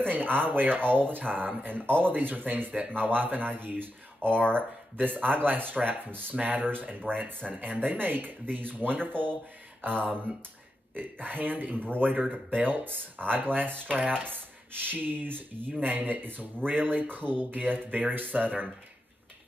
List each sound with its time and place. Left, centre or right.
0.0 s speech: right
11.8 s speech: left
12.4 s speech: right